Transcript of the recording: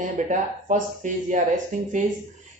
हैं बेटा first phase या रेस्टिंग फेज।